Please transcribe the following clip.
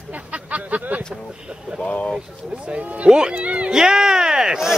The ball. Oh, yes!